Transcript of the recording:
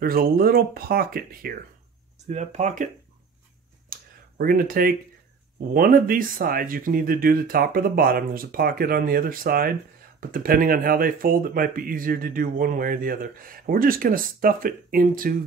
There's a little pocket here. See that pocket? We're going to take one of these sides. You can either do the top or the bottom. There's a pocket on the other side, but depending on how they fold, it might be easier to do one way or the other. And we're just going to stuff it into